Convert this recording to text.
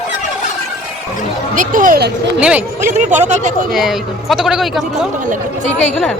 দেখতে ভালো লাগছে। নেবে? ওই যে তুমি বড় কাপ দেখো। হ্যাঁ, কত করে গো এই কাপগুলো? এইগুলো?